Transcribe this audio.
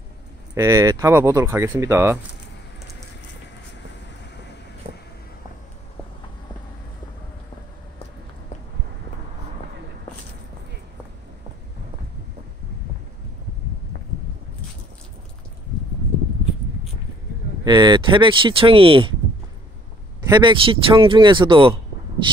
담아 보도록 하겠습니다. 예, 태백시청 중에서도